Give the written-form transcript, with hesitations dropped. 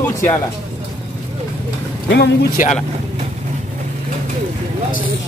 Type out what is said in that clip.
Mugu ci a la. N'i ma mugu ci a la.